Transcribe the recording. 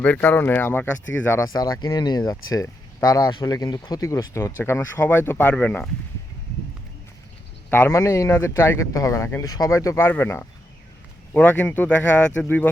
এর কারণে আমার কাছ থেকে যারা চারা কিনে নিয়ে যাচ্ছে তারা আসলে কিন্তু ক্ষতিগ্রস্ত হচ্ছে, কারণ সবাই তো পারবে না। তার মানে এই না যে ট্রাই করতে হবে না, কিন্তু সবাই তো পারবে না। ওরা কিন্তু দেখা যাচ্ছে 2 বছর।